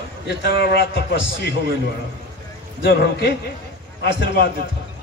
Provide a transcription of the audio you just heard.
इतना बड़ा तपस्वी हो गई बड़ा जब हमके आशीर्वाद देता।